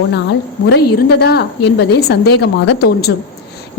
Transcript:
போனால் முறை இருந்ததா என்பதே சந்தேகமாக தோன்றும்.